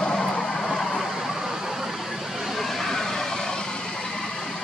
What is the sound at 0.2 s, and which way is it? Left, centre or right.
Vehicle, left.